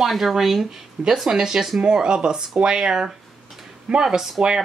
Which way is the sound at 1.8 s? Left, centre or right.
Right.